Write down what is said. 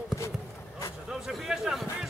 Dobrze, dobrze, wyjeżdżamy, wyjeżdżamy.